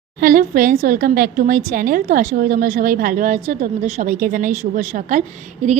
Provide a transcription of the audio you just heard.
Hello friends, welcome back to my channel. তো আশা করি তোমরা সবাই ভালো আছো। তোমাদের সবাইকে জানাই শুভ সকাল। এদিকে।